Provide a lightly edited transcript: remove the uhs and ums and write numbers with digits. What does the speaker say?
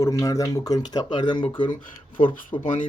Forumlardan bakıyorum, kitaplardan bakıyorum. Forpus Papağanı.